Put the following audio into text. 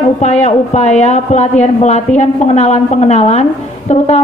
Upaya-upaya pelatihan-pelatihan, pengenalan-pengenalan, terutama.